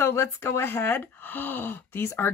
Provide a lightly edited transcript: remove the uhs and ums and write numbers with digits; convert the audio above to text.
So let's go ahead. Oh, these are